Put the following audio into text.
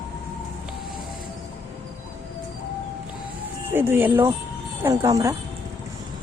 ಇದು ಎಲ್ಲೋ ಕನಕಾಂಬರ.